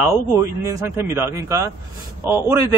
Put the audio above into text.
나오고 있는 상태입니다. 그러니까 오래된